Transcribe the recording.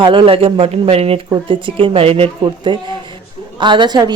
ভালো লাগে mutton marinate করতে, চিকেন ম্যারিনেট করতে। আদা ছাড়িয়ে।